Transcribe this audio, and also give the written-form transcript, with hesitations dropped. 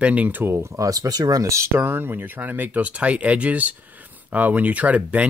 bending tool, especially around the stern when you're trying to make those tight edges. When you try to bend